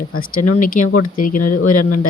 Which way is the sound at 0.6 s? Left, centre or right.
Left.